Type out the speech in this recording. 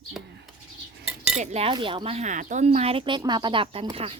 เสร็จแล้วเดี๋ยวมาหาต้นไม้เล็กๆ มาประดับกันค่ะ